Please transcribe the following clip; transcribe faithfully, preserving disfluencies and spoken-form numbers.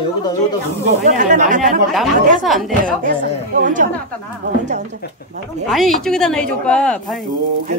여기다 여기다. 아니야, 아니야. 나무 타서 안 돼요. 됐어. 얹어. 어, 얹어, 얹어. 아니, 이쪽에다 놔야지, 오빠. 발.